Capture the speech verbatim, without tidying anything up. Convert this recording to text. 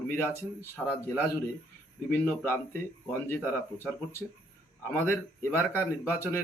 কর্মীরা আছেন, সারা জেলা জুড়ে বিভিন্ন প্রান্তে গঞ্জে তারা প্রচার করছে। আমাদের এবারকার নির্বাচনের।